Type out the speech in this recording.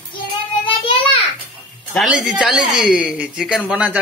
ଚାଲିଛି, ଚାଲିଛି, ଚିକେନ ବନା।